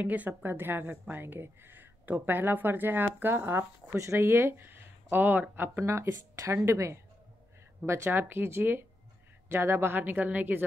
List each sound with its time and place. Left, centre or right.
0.0 s speech: right
3.9 s speech: right
5.8 s speech: right